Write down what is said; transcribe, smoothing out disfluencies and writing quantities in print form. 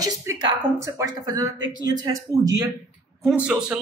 Vou te explicar como você pode estar fazendo até R$ 500 por dia com o seu celular.